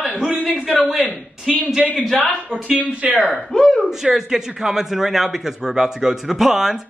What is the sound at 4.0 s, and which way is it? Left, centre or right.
Speech, centre.